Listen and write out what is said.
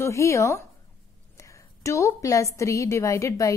So here 2 plus 3 divided by